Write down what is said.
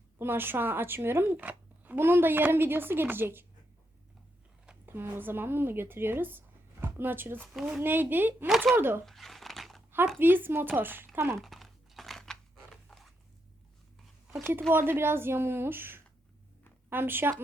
Bunu şu an açmıyorum. Bunun da yarın videosu gelecek. Tamam, o zaman bunu götürüyoruz. Bunu açıyoruz. Bu neydi? Motordu. Hot Wheels motor. Tamam. Paketi bu arada biraz yamulmuş. Ben bir şey yapmadım.